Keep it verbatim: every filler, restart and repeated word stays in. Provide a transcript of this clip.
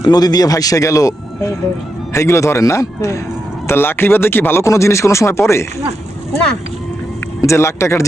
নদী দিয়ে ভাইসে গেল, এইগুলো ধরেন না? তা লাকড়ি বাদে কি ভালো কোনো জিনিস কোনো সময় পড়ে? না। যে লাখ টাকার।